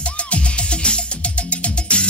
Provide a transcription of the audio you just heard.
(no speech)